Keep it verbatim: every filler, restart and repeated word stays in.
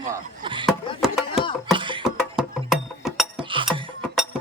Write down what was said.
கேட்டீங்களா?